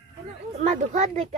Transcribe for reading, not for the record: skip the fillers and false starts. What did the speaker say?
Ma duha de.